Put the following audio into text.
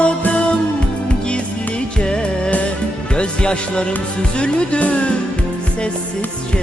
Ağladım gizlice, gözyaşlarım süzüldü sessizce.